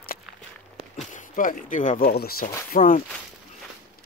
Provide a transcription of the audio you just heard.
But you do have all this out front.